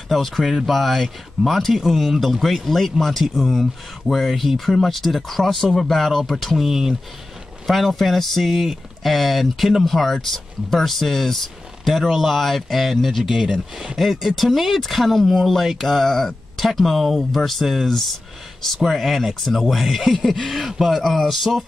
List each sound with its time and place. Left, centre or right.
0.4 s speech: centre
6.4 s speech: centre
7.8 s speech: centre
11.9 s speech: centre
13.3 s speech: right
13.9 s speech: centre
14.3 s speech: centre
16.6 s speech: centre